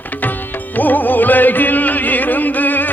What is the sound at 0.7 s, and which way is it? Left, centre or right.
Music, left.